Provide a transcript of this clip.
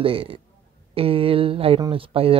De el Iron Spider.